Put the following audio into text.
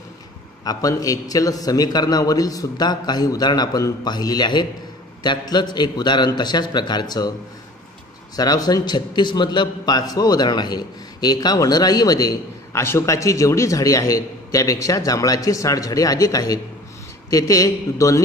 आपण एकचल समीकरणावरील सुद्धा काही उदाहरण आपण पाहिलेले आहेत. त्यातलंच एक उदाहरण तशाच प्रकारचं सराव संच 36मधलं पाचवं उदाहरण आहे. एका वनराईमध्ये अशोकाची जेवढी झाडे आहेत त्यापेक्षा जांभळाची 60 झाडे अधिक आहेत. तेथे दोन्ही.